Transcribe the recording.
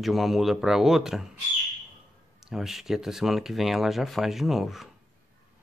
De uma muda para outra. Eu acho que até semana que vem ela já faz de novo.